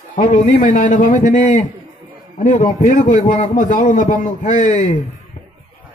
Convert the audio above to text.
Howlou nimei naina bammei thei ni, aniu tuang field guay guang a kumna zauclouna bam nuh the.